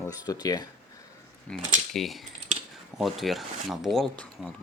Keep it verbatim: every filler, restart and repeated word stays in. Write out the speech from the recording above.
Ось тут є такий отвір на болт. От.